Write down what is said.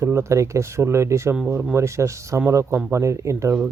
16 তারিখে 16ই December Mauritius সামারো কোম্পানির interview.